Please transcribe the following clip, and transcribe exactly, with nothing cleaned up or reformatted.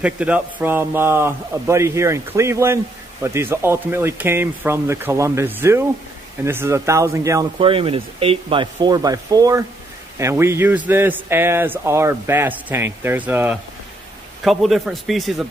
Picked it up from uh, a buddy here in Cleveland, but these ultimately came from the Columbus Zoo. And this is a thousand gallon aquarium. It is eight by four by four. And we use this as our bass tank. There's a couple different species of